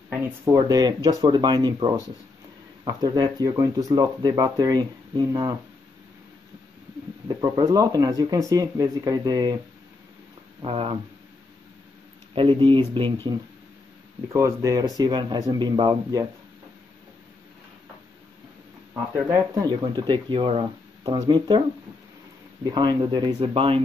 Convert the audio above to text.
And it's just for the binding process. After that, you're going to slot the battery in the proper slot, and as you can see, basically the LED is blinking because the receiver hasn't been bound yet. After that, you're going to take your transmitter. Behind there is a